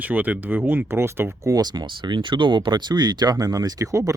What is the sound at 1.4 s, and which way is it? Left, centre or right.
Speech, right.